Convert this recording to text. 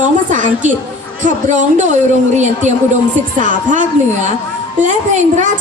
ร้องภาษาอังกฤษ ขับร้องโดยโรงเรียนเตรียมอุดมศึกษาภาคเหนือ และเพลงพระราช